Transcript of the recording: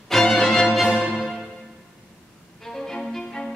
(no speech)